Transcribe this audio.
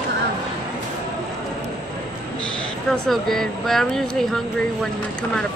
It feels so good, but I'm usually hungry when I come out of